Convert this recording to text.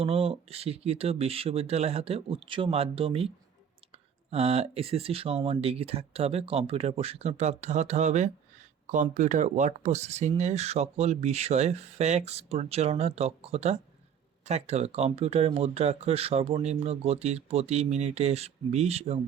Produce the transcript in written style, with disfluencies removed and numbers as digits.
কোনো স্বীকৃত বিশ্ববিদ্যালয় হতে উচ্চ মাধ্যমিক এসএসসি সমমান ডিগ্রি থাকতে হবে। কম্পিউটার প্রশিক্ষণ প্রাপ্ত হতে হবে। কম্পিউটার ওয়ার্ড প্রসেসিংয়ের সকল বিষয়ে ফ্যাক্স পরিচালনার দক্ষতা থাকতে হবে। কম্পিউটারের মুদ্রাক্ষরের সর্বনিম্ন গতির প্রতি মিনিটে 20 এবং